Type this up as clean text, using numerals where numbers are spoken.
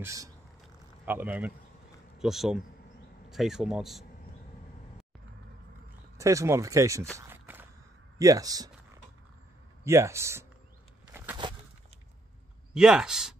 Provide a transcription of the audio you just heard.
At the moment, just some tasteful mods. Tasteful modifications. Yes. Yes. Yes.